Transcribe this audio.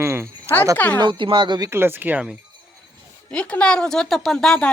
आता तू नव्हती माग, विकलंच की आम्ही. विकणारच होतं पण दादा.